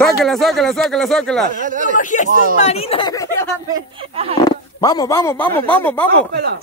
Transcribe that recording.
Sáquela, sáquela, sáquela, sáquela. Como que es submarino. Vamos, vamos, vamos, vamos, vamos.